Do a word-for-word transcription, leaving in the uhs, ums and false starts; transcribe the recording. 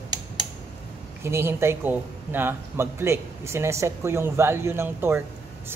Hinihintay ko na mag-click. Isineset ko yung value ng torque.